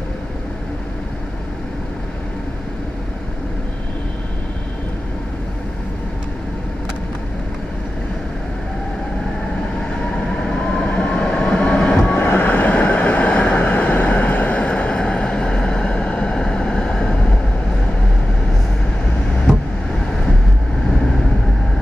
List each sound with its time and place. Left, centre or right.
10.3 s vehicle: centre
12.1 s vehicle: left